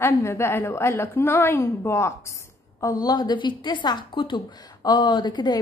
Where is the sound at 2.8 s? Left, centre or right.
Left.